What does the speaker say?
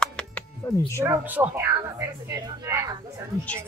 Benissimo. Non so.